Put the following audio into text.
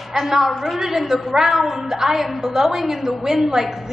Am not rooted in the ground. I am blowing in the wind like